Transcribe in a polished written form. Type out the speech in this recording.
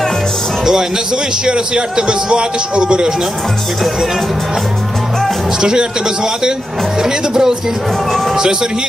Давай, назви ще раз, як тебе звати. Обережно з мікрофоном. Скажи, як тебе звати? Сергій Дубровський. Це Сергій.